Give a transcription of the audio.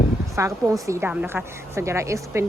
ฝากระโปรงสีดำนะคะ สัญลักษณ์ X เป็น